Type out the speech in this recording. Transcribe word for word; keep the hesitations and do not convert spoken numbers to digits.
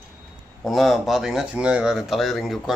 ஒன்றா பார்த்தீங்கன்னா சின்ன வேறு தலைவர் இங்கே உட்காந்து.